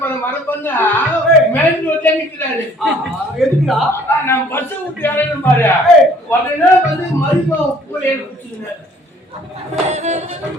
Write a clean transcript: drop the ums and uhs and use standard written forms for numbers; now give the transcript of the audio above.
வர பண்ண மெயின் ரோட்ல நிக்கிறாரு. எதுக்குடா? நான் பஸ் விட்டு இறங்கணும் பாரு, உடனே வந்து மருமக கூரையை குடிச்சுக்கினாரு.